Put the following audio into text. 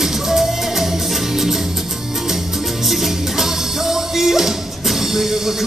Crazy. She keep me hot and cold fever.